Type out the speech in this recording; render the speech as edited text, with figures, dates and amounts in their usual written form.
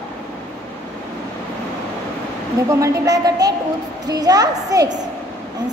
देखो मल्टीप्लाई करते हैं, 2 3 जा 6 एंड।